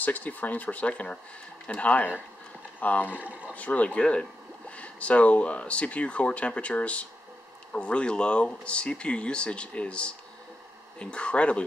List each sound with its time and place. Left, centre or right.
0.0 s speech: left
3.2 s speech: right
3.5 s speech: left